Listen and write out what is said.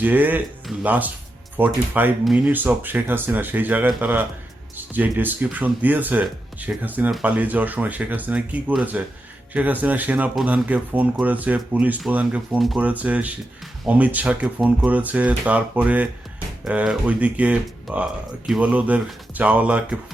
যে last 45 minutes of Sheikh Hasina, সেই জায়গায় তারা যে ডেসক্রিপশন দিয়েছে শেখ হাসিনার পালিয়ে যাওয়ার সময় শেখ হাসিনা কি করেছে, শেখ হাসিনা সেনা প্রধানকে ফোন করেছে, পুলিশ প্রধানকে ফোন করেছে, অমিত শাহকে ফোন করেছে, তারপরে ওইদিকে কি বলে ওদের চাওলাকে।